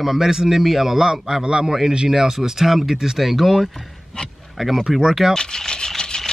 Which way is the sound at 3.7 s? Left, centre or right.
Centre.